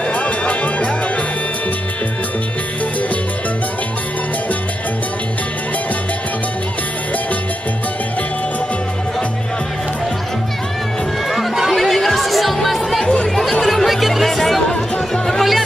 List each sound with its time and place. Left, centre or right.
0.1 s music: left
11.2 s music: centre